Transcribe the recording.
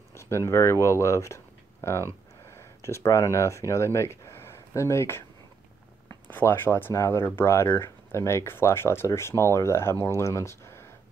It's been very well loved. Just bright enough. You know, they make flashlights now that are brighter. They make flashlights that are smaller that have more lumens.